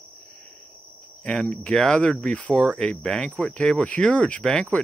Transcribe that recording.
And gathered before a banquet table, huge banquet